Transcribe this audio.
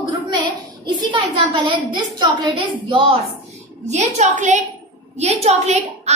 Group में इसी का एग्जांपल है, this chocolate is yours. ये चॉकलेट।